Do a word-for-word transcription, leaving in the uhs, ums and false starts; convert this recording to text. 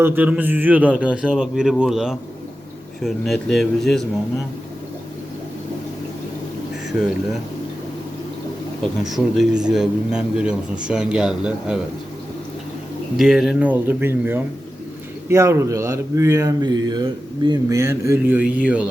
Balıklarımız yüzüyordu arkadaşlar. Bak biri burada. Şöyle netleyebileceğiz mi onu? Şöyle. Bakın şurada yüzüyor. Bilmem görüyor musunuz? Şu an geldi. Evet. Diğeri ne oldu bilmiyorum. Yavruluyorlar. Büyüyen büyüyor. Büyümeyen ölüyor. Yiyorlar.